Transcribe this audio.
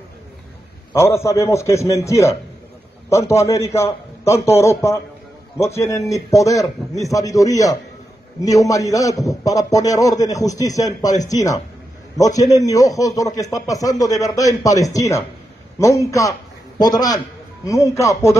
Ahora sabemos que es mentira. Tanto América, tanto Europa no tienen ni poder, ni sabiduría, ni humanidad para poner orden y justicia en Palestina. No tienen ni ojos de lo que está pasando de verdad en Palestina. Nunca podrán, nunca podrán.